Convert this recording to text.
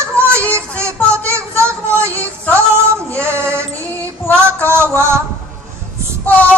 Moich, ty po tych łzach moich, co mnie mi płakała.